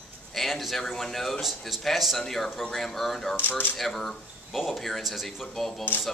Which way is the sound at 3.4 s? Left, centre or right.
Left.